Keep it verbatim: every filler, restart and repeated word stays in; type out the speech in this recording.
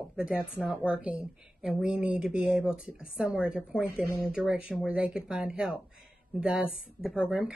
But that's not working, and we need to be able to somewhere to point them in a direction where they could find help. Thus, the program.